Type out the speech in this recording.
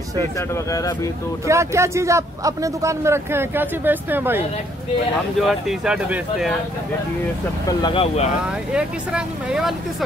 T shirt वगैरह भी। तो क्या क्या चीज आप अपने दुकान में रखे हैं, क्या चीज बेचते हैं भाई? हम जो है टी शर्ट बेचते हैं, देखिए सब पर लगा हुआ है। हाँ, ये किस रेंज में ये वाली टी?